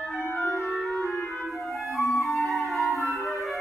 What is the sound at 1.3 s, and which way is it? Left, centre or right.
Music, centre.